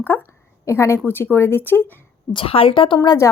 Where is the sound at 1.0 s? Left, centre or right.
Left.